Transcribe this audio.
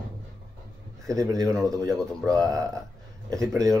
Es que ese perdigón no lo tengo ya acostumbrado a... Ese perdigón.